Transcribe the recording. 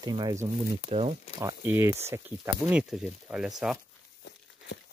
Tem mais um bonitão. Ó, esse aqui tá bonito, gente. Olha só.